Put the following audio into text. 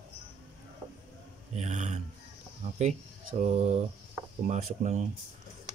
Ayan. Okay. So, pumasok ng